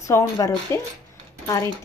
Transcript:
Sound ಬರುತ್ತೆ ಆ ರೀತಿ.